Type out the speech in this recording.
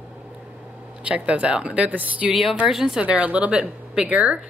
Check those out. They're the studio version, so they're a little bit bigger.